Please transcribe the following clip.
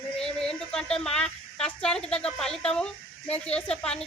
మేము ఎందుకంటే మా కష్టానికి తగ్గ ఫలితము మేము చేసే పని.